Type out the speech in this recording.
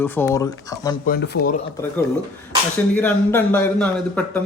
4, 1.4 അത്രയൊക്കെ ഉള്ളൂ. പക്ഷെ എനിക്ക് രണ്ടുണ്ടായിരുന്നാണ് ഇത് പെട്ടെന്ന്.